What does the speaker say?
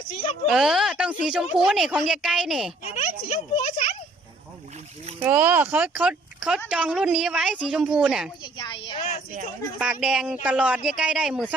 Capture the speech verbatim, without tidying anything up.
เออ ต้องสีชมพูนี่ของยายไก่นี่ สีชมพูฉัน เออเขาเขาเขาจองรุ่นนี้ไว้สีชมพูเนี่ย ใหญ่ๆอ่ะสีชมพู ปากแดงตลอดยายไก่ได้มือ